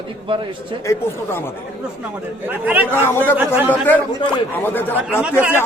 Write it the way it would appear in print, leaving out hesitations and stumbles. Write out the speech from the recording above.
এই প্রশ্নটা আমাদের, দোকানদারদের, আমাদের যারা প্রার্থী আছে।